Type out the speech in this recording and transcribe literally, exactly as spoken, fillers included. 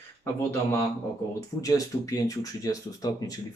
A woda ma około dwudziestu pięciu do trzydziestu stopni, czyli